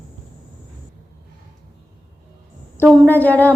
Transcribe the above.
তোমরা যারা